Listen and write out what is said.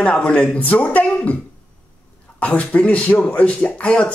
Abonnenten so denken. Aber ich bin nicht hier, um Euch die Eier